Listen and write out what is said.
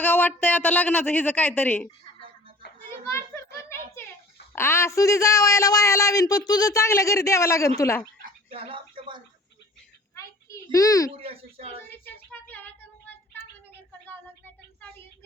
बघा वाटतंय आता लग्नाचं हिचं काहीतरी. असू दे, जावायला वाया लावीन, पण तुझं चांगल्या घरी द्यावं लागन तुला. हम्म.